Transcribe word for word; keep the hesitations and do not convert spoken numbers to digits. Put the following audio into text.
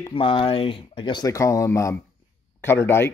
My, I guess they call them um, cutter dike.